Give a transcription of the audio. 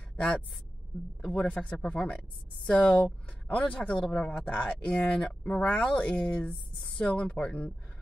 That's what affects our performance. So I want to talk a little bit about that. And morale is so important.